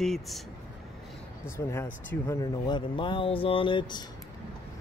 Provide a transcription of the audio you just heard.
Seats. This one has 211 miles on it.